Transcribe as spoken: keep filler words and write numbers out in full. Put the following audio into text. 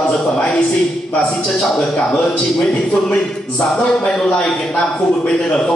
Dược phẩm i đê xê và xin trân trọng được cảm ơn chị Nguyễn Thị Phương Minh, Giám đốc Manulife Việt Nam khu vực bê tê rờ.